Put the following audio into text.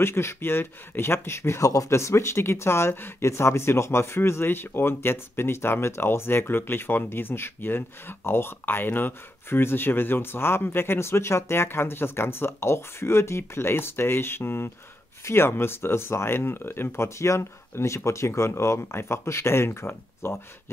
Durchgespielt. Ich habe die Spiele auch auf der Switch digital. Jetzt habe ich sie nochmal physisch und jetzt bin ich damit auch sehr glücklich, von diesen Spielen auch eine physische Version zu haben. Wer keine Switch hat, der kann sich das Ganze auch für die PlayStation 4, müsste es sein, importieren, nicht importieren können, einfach bestellen können. So.